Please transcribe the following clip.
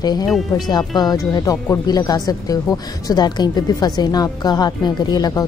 हैं। ऊपर से आप जो है टॉप कोट भी लगा सकते हो, सो that कहीं पे भी फंसे ना आपका हाथ में अगर ये लगा।